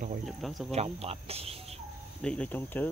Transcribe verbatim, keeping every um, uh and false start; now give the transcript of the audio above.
យប់ដល់សវឹង ចប់បាត់ ដេកលើចុងជើង។